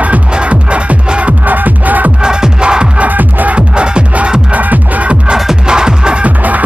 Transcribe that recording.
(no speech)